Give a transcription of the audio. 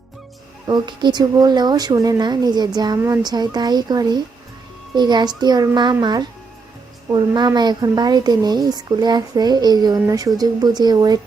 ওকে কিছু বললেও শুনে না, নিজের যা মন চায় তাই করে। এই গাছটি ওর মামার। ওর মামা এখন বাড়িতে নেই, স্কুলে আছে, এই জন্য সুযোগ বুঝে ওয়েট।